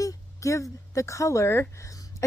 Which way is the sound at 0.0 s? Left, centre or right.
Left.